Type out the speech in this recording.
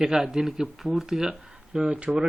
ఇక దీనికి పూర్తిగా చివరి.